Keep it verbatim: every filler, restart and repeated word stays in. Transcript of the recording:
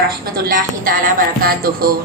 ரஹ்மத்துல்லாஹி தஆலா பரகாத்துஹு.